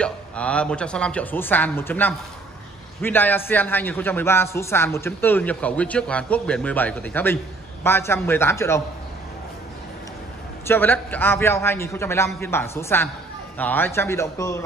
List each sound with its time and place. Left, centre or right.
0.0 s a man's voice: centre
10.7 s a man's voice: centre